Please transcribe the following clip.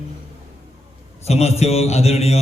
समाजसेवक आदरणीय.